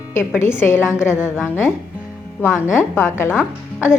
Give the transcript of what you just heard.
எப்படி செய்யலாங்கிறத தாங்க வாங்க பார்க்கலாம்.